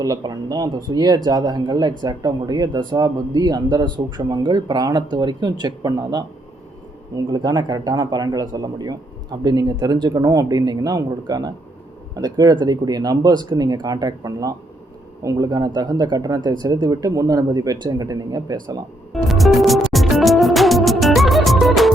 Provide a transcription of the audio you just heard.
சொல்ல பலன் தான். அந்த சுய ஜாதகங்களில் எக்ஸாக்டாக உங்களுடைய தசா புத்தி அந்தர சூக்ஷமங்கள் பிராணத்து வரைக்கும் செக் பண்ணால் தான் உங்களுக்கான கரெக்டான பலன்களை சொல்ல முடியும். அப்படி நீங்கள் தெரிஞ்சுக்கணும் அப்படின்னீங்கன்னா உங்களுக்கான அந்த கீழே தெரியக்கூடிய நம்பர்ஸ்க்கு நீங்கள் காண்டாக்ட் பண்ணலாம். உங்களுக்கான தகுந்த கட்டணத்தை செலுத்திவிட்டு முன் அனுமதி பெற்று எங்கிட்ட நீங்கள் பேசலாம்.